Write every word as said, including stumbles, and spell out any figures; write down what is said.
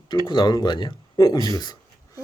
뚫고 나오는 거 아니야? 어, 움직였어.